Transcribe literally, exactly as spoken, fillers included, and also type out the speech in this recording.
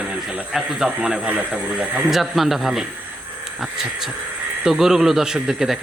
ইনশাল্লাহ এত জাত মানে ভালো একটা গরু দেখাবো। জাতমানটা ভালো। আচ্ছা আচ্ছা, তো গরুগুলো দর্শকদেরকে দেখা।